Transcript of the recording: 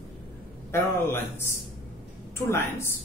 Parallel lines. Two lines.